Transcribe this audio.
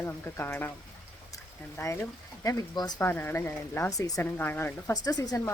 നമുക്ക് കാണാം. എന്തായാലും ഞാൻ ബിഗ് ബോസ് ഫാനാണ്. ഞാൻ എല്ലാ സീസണും കാണാറുണ്ട്. First season.